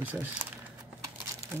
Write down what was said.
Process.